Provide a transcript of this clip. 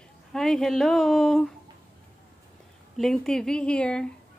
Hi, hello! Ling TV here.